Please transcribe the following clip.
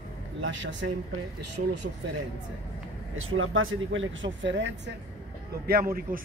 Lascia sempre e solo sofferenze e sulla base di quelle sofferenze dobbiamo ricostruire.